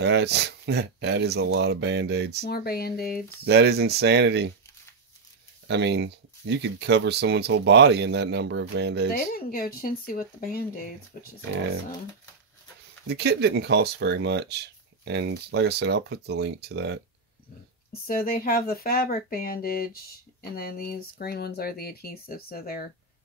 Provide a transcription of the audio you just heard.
That is a lot of Band-Aids. More Band-Aids. That is insanity. I mean, you could cover someone's whole body in that number of Band-Aids. They didn't go chintzy with the Band-Aids, which is awesome. The kit didn't cost very much. And like I said, I'll put the link to that. So they have the fabric bandage, and then these green ones are the adhesive, so they're